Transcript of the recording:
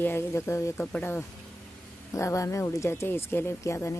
देखो ये कपड़ा हवा में उड़ जाते हैं। इसके लिए क्या करने।